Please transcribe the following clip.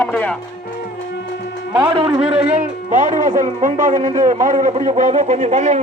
முடியும். மாடுபிடி வீரர்கள் வாடிவாசல் முன்பாக நின்று மாடுகளை பிடிக்கக்கூடாது, கொஞ்சம் தள்ளி.